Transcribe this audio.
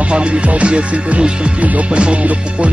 Harmony, phobias, in cahoots, confused, open home, beautiful.